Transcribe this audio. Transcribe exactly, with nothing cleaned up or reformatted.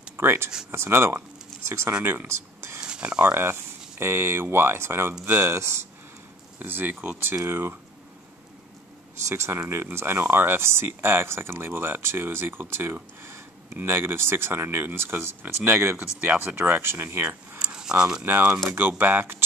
Great, that's another one, six hundred newtons at R F A Y. So I know this is equal to six hundred newtons. I know R F C X, I can label that too, is equal to negative six hundred newtons, because it's negative because it's the opposite direction in here. Um, now I'm going to go back